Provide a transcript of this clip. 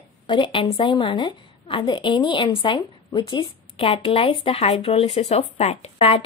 ഒരു എൻസൈമാണ്. അത് any enzyme which is catalyse the hydrolysis of fat.